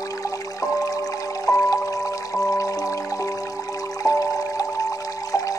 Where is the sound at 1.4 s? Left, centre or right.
Left.